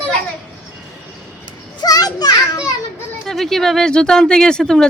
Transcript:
কিভাবে জুতা আনতে গেছে তোমরা?